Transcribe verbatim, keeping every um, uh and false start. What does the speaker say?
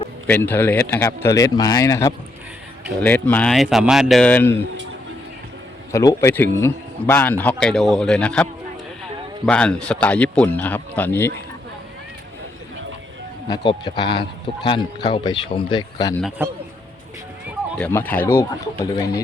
เป็น terrace นะครับ terrace ไม้นะครับ terrace ไม้สามารถเดิน ทะลุไปถึงบ้านฮอกไกโดเลยนะครับ บ้านสไตล์ญี่ปุ่นนะครับ ตอนนี้ นากบจะพาทุกท่านเข้าไปชมด้วยกันนะครับ เดี๋ยวมาถ่ายรูปบริเวณนี้